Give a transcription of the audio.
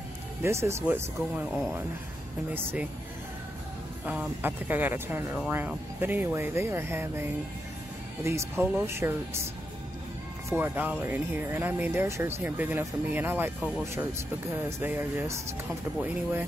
This is what's going on. Let me see. I think I got to turn it around. But anyway, they are having these polo shirts for $1 in here. And I mean, there are shirts here big enough for me. And I like polo shirts because they are just comfortable anyway.